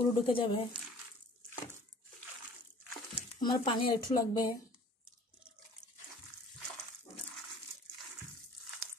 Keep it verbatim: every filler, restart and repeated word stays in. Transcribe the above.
ঢুকে যাবে। আমার পানি আর একটু লাগবে।